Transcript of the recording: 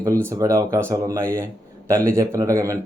పడే అవకాశాలు ఉన్నాయి. తల్లి చెప్పినట్టుగా.